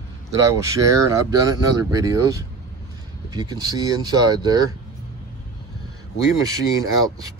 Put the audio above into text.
That I will share, and I've done it in other videos. If you can see inside there, we machine out the